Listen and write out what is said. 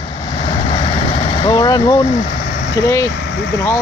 Well, we're unloading today. We've been hauling.